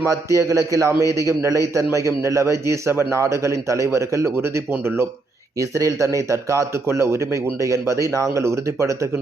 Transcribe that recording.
மத்திய கிழக்கில் அமைதியும் நிலைத்தன்மையும் நிலவ G7 நாடுகளின் தலைவர்கள் உறுதி பூண்டுள்ளோம். இஸ்ரேல் தன்னை தற்காத்துக் கொள்ள உரிமை உண்டு என்பதை நாங்கள் உறுதிப்படுத்துகின்றோம்.